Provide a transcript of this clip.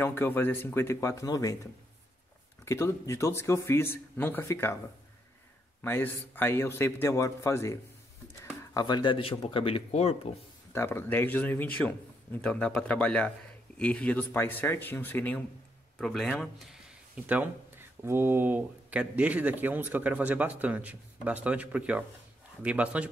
É um que eu vou fazer R$ 54,90. Porque de todos que eu fiz, nunca ficava. Mas aí eu sempre demoro pra fazer. A validade de shampoo cabelo e corpo tá pra 10 de 2021. Então dá pra trabalhar esse Dia dos Pais certinho, sem nenhum problema. Então, desde daqui é um dos que eu quero fazer bastante. Bastante porque, ó, vem bastante.